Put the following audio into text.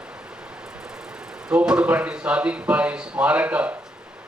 తోపుడు బండి సాదిక్ బాయి స్మారక.